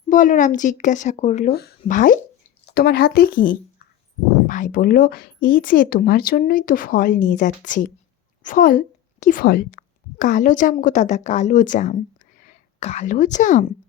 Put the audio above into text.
বলরাম জিজ্ঞাসা করল, ভাই তোমার হাতে কি? ভাই বলল, এই যে তোমার জন্যই তো ফল নিয়ে যাচ্ছি। ফল? কি ফল? কালো জাম গো দাদা, কালো জাম। কালো জাম?